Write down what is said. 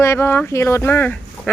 มื่อยบ่ขี่รถมา